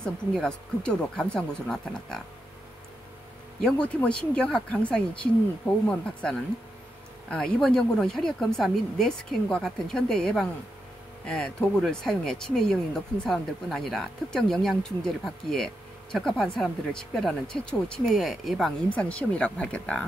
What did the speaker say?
붕괴가 극적으로 감소한 것으로 나타났다. 연구팀의 신경학 강사인 진보우먼 박사는 이번 연구는 혈액검사 및 뇌스캔과 같은 현대 예방 도구를 사용해 치매 위험이 높은 사람들뿐 아니라 특정 영양 중재를 받기에 적합한 사람들을 식별하는 최초 치매 예방 임상시험이라고 밝혔다.